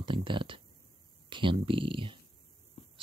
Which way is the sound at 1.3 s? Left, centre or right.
Centre.